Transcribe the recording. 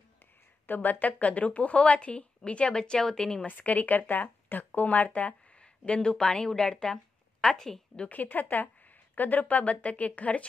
તો બતક કદરૂપું હોવાથી બીજા બચ્ચાઓ તેની મસ્કરી કરતા, ધક્કો મારતા, ગંદુ પાણી ઉડાડતા. આથી દુઃખી થતા કદરૂપા બતકે ઘર